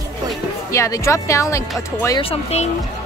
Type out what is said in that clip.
Like, yeah, they drop down like a toy or something.